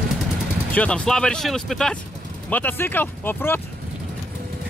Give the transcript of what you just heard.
Что там, Слава решил испытать мотоцикл, оффроад?